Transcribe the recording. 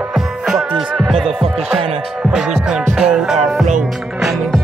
Fuck these motherfuckers tryna always control our flow, homie.